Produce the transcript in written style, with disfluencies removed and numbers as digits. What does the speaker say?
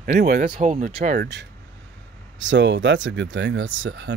Anyway, that's holding a charge. So that's a good thing. That's